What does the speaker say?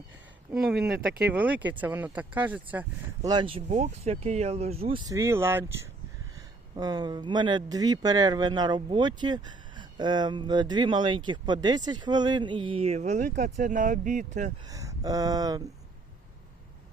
Ну, він не такий великий, це воно так кажеться. Ланчбокс, в який я ложу свій ланч. В мене дві перерви на роботі, дві маленьких по 10 хвилин і велика це на обід.